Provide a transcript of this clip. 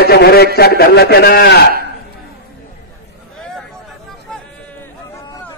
मोरे एक चाक धरला त्यानं.